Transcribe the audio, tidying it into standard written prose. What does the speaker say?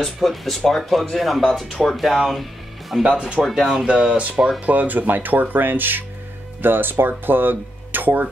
Just put the spark plugs in. I'm about to torque down the spark plugs with my torque wrench. The spark plug torque